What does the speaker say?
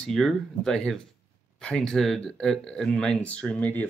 They have painted it in mainstream media.